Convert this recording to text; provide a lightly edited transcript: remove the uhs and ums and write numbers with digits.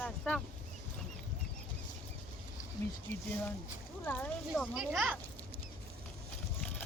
Biscuit. શું લાવે? Biscuit હા.